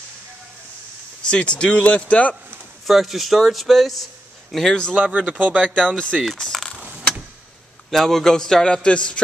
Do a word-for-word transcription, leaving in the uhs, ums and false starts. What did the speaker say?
Seats do lift up for extra storage space, and here's the lever to pull back down the seats. Now we'll go start up this truck.